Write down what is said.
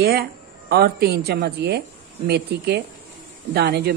ये और 3 चम्मच ये मेथी के दाने जो।